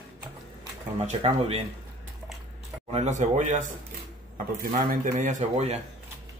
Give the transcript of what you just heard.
Los machacamos bien. Poner las cebollas, aproximadamente media cebolla.